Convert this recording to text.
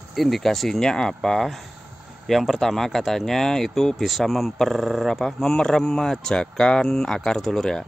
Indikasinya apa? Yang pertama katanya itu bisa meremajakan akar dulur ya.